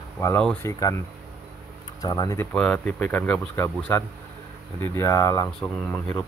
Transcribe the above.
Walau si ikan channa ini tipe ikan gabus-gabusan, jadi dia langsung menghirup.